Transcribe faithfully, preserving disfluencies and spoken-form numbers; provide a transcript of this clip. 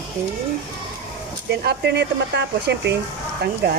Okay. Then after na ito matapos, syempre, tanggal.